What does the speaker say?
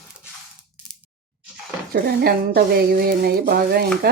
చూడండి, అంతా వేగిపోయినాయి బాగా. ఇంకా.